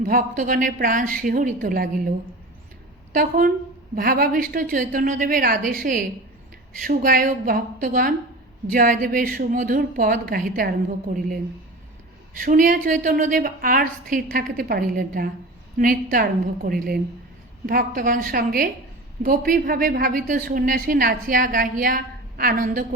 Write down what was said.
ভক্তগণের প্রাণ শিহরিত লাগিল। তখন ভাবাবিষ্ট চৈতন্যদেবের আদেশে সুগায়ক ভক্তগণ জয়দেবের সুমধুর পদ গাহিতে আরম্ভ করিলেন। শুনিয়া চৈতন্যদেব আর স্থির থাকিতে পারিলেন না, নৃত্য আরম্ভ করিলেন। ভক্তগণ সঙ্গে গোপীভাবে ভাবিত সন্ন্যাসী নাচিয়া গাহিয়া আনন্দ।